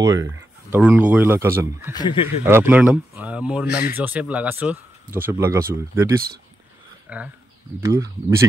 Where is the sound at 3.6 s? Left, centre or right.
Left.